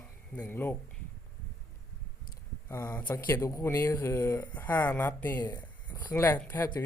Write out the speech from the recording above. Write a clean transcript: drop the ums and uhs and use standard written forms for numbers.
1 ลูก สังเกตดูคู่นี้ก็คือ 5 นัดนี่ครึ่งแรกแทบจะ